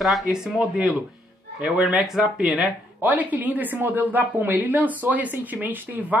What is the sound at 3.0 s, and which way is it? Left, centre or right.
Speech, right.